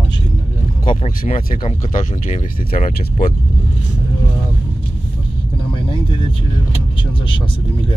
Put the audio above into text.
Mașină. Cu aproximație cam cât ajunge investiția în acest pod? Spuneam mai înainte, deci 56 de miliarde.